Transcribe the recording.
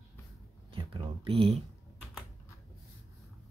Capital B.